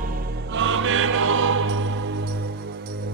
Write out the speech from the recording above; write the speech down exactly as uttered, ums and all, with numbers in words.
Ameno.